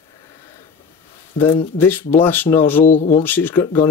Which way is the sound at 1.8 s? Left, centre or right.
Centre.